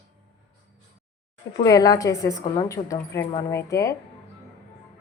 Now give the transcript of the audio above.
ఇప్పుడు ఎలా చేసేసుకుందాం చూద్దాం ఫ్రెండ్ మనమైతే.